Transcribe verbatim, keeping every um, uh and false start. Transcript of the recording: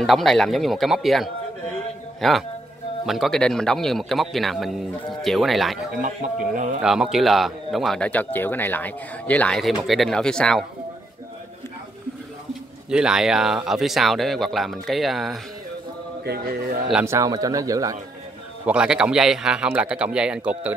Đóng đây làm giống như một cái móc vậy anh, hiểu không? Mình có cái đinh mình đóng như một cái móc vậy nè, mình chịu cái này lại. Cái móc móc chữ L. Rồi móc chữ L, đúng rồi, để cho chịu cái này lại. Với lại thêm một cái đinh ở phía sau. Với lại ở phía sau đấy, hoặc là mình cái, cái, cái làm sao mà cho nó giữ lại. Hoặc là cái cọng dây ha, không là cái cọng dây anh cột từ.